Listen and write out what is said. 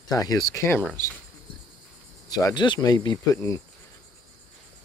His cameras. So I just may be putting